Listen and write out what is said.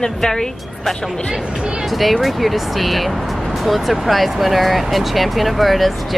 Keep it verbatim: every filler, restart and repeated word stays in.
A very special mission. Today we're here to see Pulitzer Prize winner and champion of artists.